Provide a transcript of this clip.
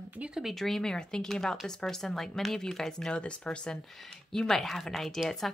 You could be dreaming or thinking about this person. Like many of you guys know this person. You might have an idea. It's not